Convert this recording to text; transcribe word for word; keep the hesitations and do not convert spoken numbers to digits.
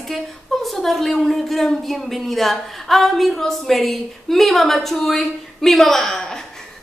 Que vamos a darle una gran bienvenida a mi Rosemary, mi mamá Chuy, mi mamá.